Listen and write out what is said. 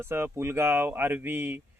जसं पुलगाव, आर्वी.